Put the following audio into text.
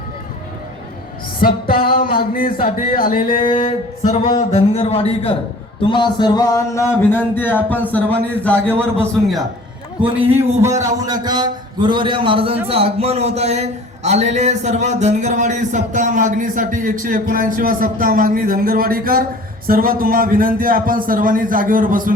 सप्ताह मागणीसाठी आलेले सर्व धनगरवाडीकर, तुम्हा सर्वांना विनंती आहे, आपण सर्वांनी जागेवर बसून घ्या, कोणीही उभं राहू नका. गुरुवर्य महाराजांचं आगमन होत आहे. आलेले सर्व धनगरवाडी सप्ताह मागणीसाठी 179वा सप्ताह मागणी धनगरवाडीकर सर्व तुम्हा विनंती आहे, आपण सर्वांनी जागेवर बसून.